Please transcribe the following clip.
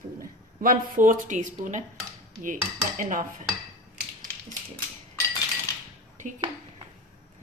1/4 teaspoon है, ये इतना इनफ है इसके लिए, ठीक है।